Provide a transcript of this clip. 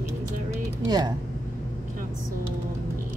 Is that right? Yeah. Council me.